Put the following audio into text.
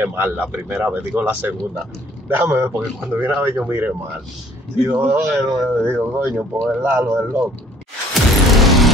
Mal la primera vez, digo la segunda. Déjame ver, porque cuando viene a ver yo mire mal. Y lo veo de nuevo, digo, coño, por el lado del loco.